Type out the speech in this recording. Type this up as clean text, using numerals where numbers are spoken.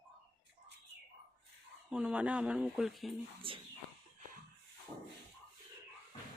হনুমানে আমের মুকুল খেয়ে নিচ্ছে।